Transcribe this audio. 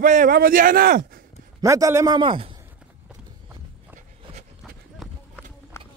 Puede, vamos, Diana. Métale, mamá.